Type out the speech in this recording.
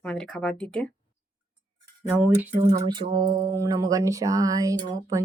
আমাদের খাবার দিতে। নমো বিষ্ণু নমো ওম নমো গণেশায় নমো।